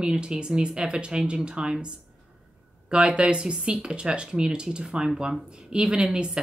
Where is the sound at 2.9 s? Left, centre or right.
Right.